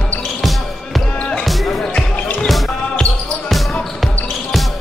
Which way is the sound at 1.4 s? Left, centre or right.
Centre.